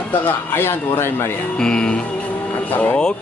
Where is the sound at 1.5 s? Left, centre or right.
Centre.